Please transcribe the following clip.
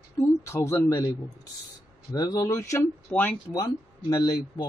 2000 millivolts. Resolution 0.1 millivolts.